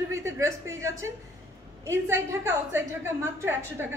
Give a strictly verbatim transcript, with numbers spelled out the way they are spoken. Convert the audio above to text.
ডেলিভারিতে ড্রেস পেয়ে যাচ্ছেন। ইনসাইড ঢাকা, আউটসাইড ঢাকা মাত্র একশো টাকা।